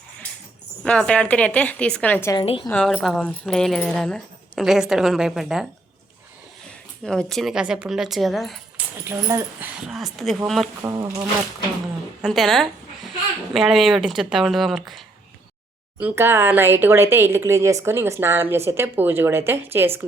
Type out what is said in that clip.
మా ప్రణతిని అయితే తీసుకొని వచ్చానండి. మా వాడు పాపం లేయలేదు, రానా లేస్తాడు అని భయపడ్డా. వచ్చింది, కాసేపు ఉండొచ్చు కదా, అట్లా ఉండదు. రాస్తుంది homework homework అంతేనా? మేడం ఏమి పెట్టింది చూస్తా ఉండు హోంవర్క్. ఇంకా నైట్ కూడా అయితే ఇల్లు క్లీన్ చేసుకొని ఇంకా స్నానం చేసి అయితే పూజ కూడా అయితే చేసుకున్నాను.